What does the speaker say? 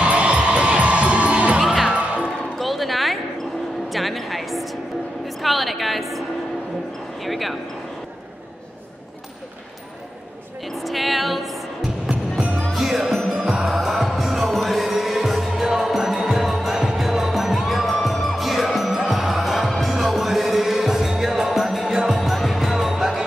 We have GoldenEye, Diamond Heist. Who's calling it, guys? Here we go. It's tails. Yeah, you know what it is. Yeah, you know what it is.